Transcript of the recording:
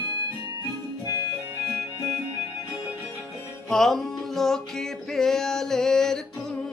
আমলকি পেয়ালের।